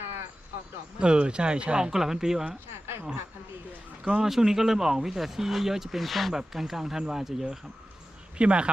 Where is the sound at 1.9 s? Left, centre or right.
Centre.